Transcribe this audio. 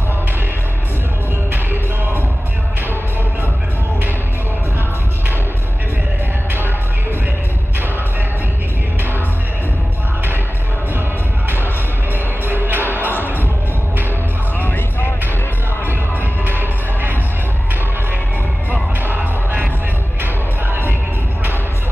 Oh, he's hard.